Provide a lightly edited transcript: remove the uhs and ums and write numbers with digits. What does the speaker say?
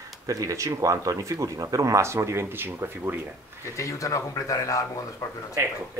Per dire 50 ogni figurina, per un massimo di 25 figurine. Che ti aiutano a completare l'album quando proprio non c'è. Ecco,